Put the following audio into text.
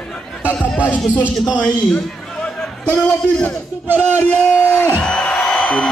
Tá tapar as pessoas que estão aí. Também uma pipa da Super Área!